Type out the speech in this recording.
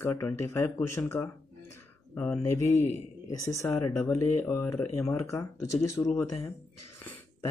का 25 क्वेश्चन का, navy SSR AA और MR का। तो चलिए शुरू होते हैं।